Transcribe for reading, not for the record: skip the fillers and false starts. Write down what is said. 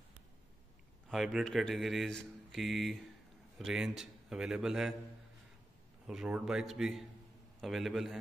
Hybrid categories की range available है, road bikes भी अवेलेबल हैं।